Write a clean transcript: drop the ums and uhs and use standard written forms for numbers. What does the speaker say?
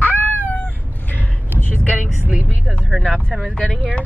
She's getting sleepy because her nap time is getting here.